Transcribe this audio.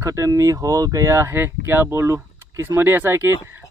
खत्म ही हो गया है, क्या बोलूँ, किस्मत ही ऐसा है कि।